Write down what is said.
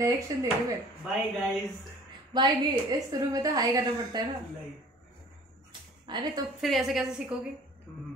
Direction दे रही मैं। Bye guys. Bye नहीं, इस शुरू में तो हाई करना पड़ता है ना। नहीं। अरे तो फिर ऐसे कैसे सीखोगे?